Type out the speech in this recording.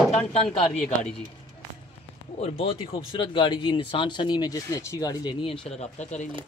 Ton ton कर रही है गाड़ी जी। और बहुत ही खूबसूरत गाड़ी जी निसान सनी में, जिसने अच्छी गाड़ी लेनी है इंशाल्लाह राब्ता करें जी।